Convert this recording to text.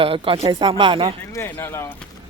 ก่อนใช้สร้างบ้านเนาะ เรื่อยๆนะเรา